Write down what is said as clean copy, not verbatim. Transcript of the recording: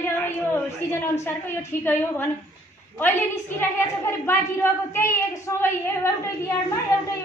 अब यो सिजन अनुसारको यो ठिकै हो भने अहिले निस्किराखेको छ, फेरि बाँकी रहेको त्यही सँगै एउटै बिहारमा एउटै।